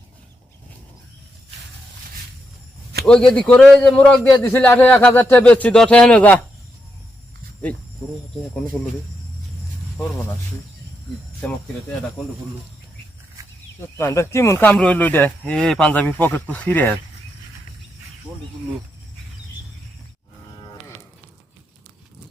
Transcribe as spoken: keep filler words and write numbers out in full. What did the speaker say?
ওই গেদি করে যে মুরগ দিয়ে দিছিল আট এক হাজার টাকা বেচছি, দশ হেনে যা। এই করে এখন করলো রে, করবো না। চমক করে এটা কোন করলো? কি মন কাম রইল এটা? এই পাঞ্জাবি পকেট তো সিরিয়াস কোন করলো।